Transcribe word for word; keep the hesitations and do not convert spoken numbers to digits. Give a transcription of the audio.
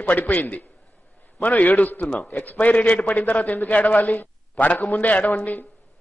పడిపోయింది, మనం ఏడుస్తున్నాం. Expiry date పడిన తర్వాత ఎందుకు ఏడవాలి? పడకముందే ఏడవండి.